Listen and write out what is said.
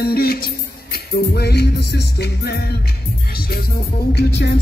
It the way the system blend. There's no hope, no chance.